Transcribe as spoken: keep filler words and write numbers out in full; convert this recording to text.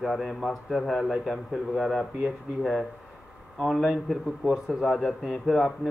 चाह रहे हैं, मास्टर है, like M Phil वगैरह, P H D है, ऑनलाइन फिर कोई कोर्सेज आ जाते हैं। फिर आपने।